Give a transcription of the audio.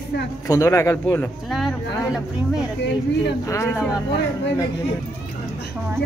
Fundadora acá el pueblo. Claro, fue la primera que estaba acá.